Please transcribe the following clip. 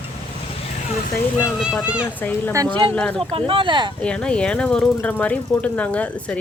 இந்த சைடெலாம் வந்து பார்த்திங்கன்னா சைடில் மான்லாம் இருக்குது. ஏன்னா யானை வருன்ற மாதிரியும் போட்டிருந்தாங்க. சரி.